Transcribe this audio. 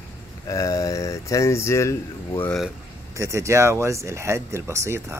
تنزل وتتجاوز الحد البسيط.